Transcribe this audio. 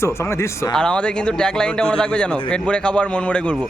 সঙ্গে দৃশ্য। আর আমাদের কিন্তু ট্যাগ লাইনটা মনে থাকবে জানো, পেট ভরে খাবো আর মন ভরে ঘুরবো।